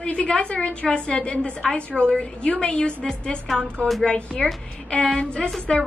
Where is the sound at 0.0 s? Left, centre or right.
Left.